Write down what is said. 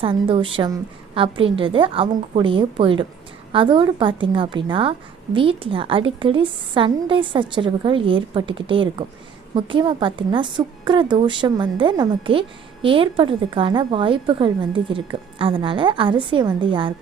சந்தோஷம் அப்படின்றது அவங்க கூடயே போயிடும். அதோடு பார்த்திங்க அப்படின்னா வீட்டில் அடிக்கடி சண்டை சச்சரவுகள் ஏற்பட்டுக்கிட்டே இருக்கும். முக்கியமாக பார்த்திங்கன்னா சுக்கிர தோஷம் வந்து நமக்கு ஏற்படுறதுக்கான வாய்ப்புகள் வந்து இருக்குது. அதனால் அரிசியை வந்து யாருக்கும்